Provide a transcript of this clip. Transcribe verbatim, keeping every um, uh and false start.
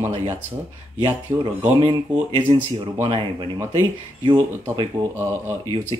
मलाई याद छ, याद थियो। र गभर्मेन्टको एजेन्सीहरू बनायो भने मात्रै यो तपाईँको यो चाहिँ।